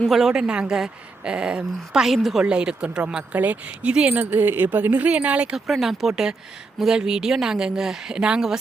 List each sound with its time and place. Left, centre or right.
0.1 s a woman's voice: centre
2.4 s speech: centre
3.3 s speech: right
3.8 s speech: right
4.1 s speech: right
5.5 s a woman's voice: centre